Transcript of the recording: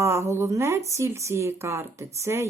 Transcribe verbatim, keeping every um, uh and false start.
А головна ціль цієї карти – це